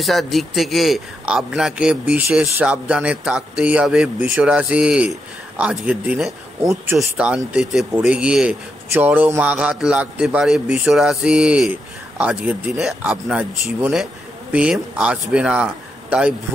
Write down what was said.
দিক থেকে আপনাকে বিশেষ সাবধানে থাকতেই হবে বৃষরাশি। আজকের দিনে উচ্চ স্থান থেকে পড়ে গিয়ে চরম আঘাত লাগতে পারে বৃষরাশি। আজকের দিনে আপনার জীবনে প্রেম আসবে না, তাই।